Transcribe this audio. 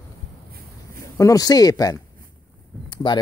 Mondom, szépen. Várj.